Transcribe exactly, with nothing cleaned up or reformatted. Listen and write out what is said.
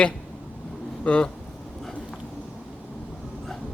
어.